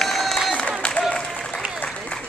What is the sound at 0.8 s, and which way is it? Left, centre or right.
Applause, left.